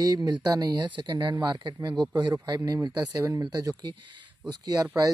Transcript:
मिलता नहीं है second hand market में। GoPro Hero 5 नहीं मिलता, 7 मिलता है, जो कि उसकी यार प्राइस।